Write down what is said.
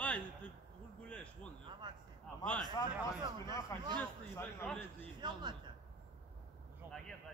Ты гуляешь, вон. Макс сам спиной хотел. Честно, ебать, гулять заебал. Ноге.